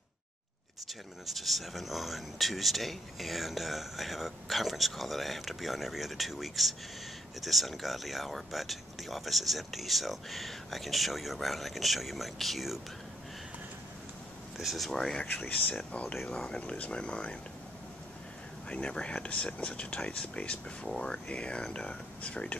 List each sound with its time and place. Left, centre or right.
1.2 s speech: centre
14.6 s speech: centre
14.9 s speech: centre
15.2 s speech: left
15.7 s speech: centre
18.7 s speech: centre